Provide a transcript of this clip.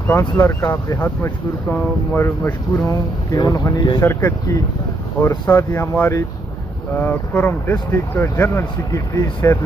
Counsellor का बेहद मशकूर हूँ कि उन्होंने शिरकत की और साथ ही हमारी Kurram district general secretary Syed.